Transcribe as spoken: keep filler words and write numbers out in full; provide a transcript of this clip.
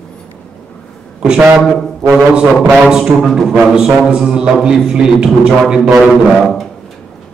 Kushag was also a proud student of Rajasthan. This is a lovely fleet who joined Indore Indra.